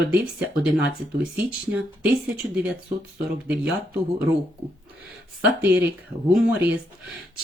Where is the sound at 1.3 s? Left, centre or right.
Centre.